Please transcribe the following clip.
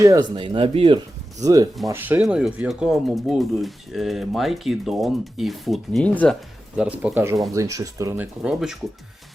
Величезний набір з машиною, в якому будуть Майкі, Дон і Фут Ніндзя. Зараз покажу вам з іншої сторони коробочку.